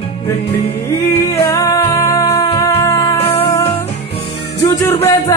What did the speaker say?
Deng dia. Jujur beta.